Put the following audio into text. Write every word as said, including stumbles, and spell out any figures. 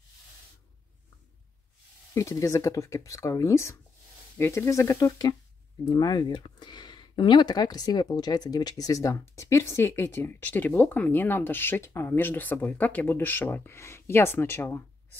Эти две заготовки опускаю вниз. Эти две заготовки поднимаю вверх. И у меня вот такая красивая получается, девочки, звезда. Теперь все эти четыре блока мне надо сшить а, между собой. Как я буду сшивать? Я сначала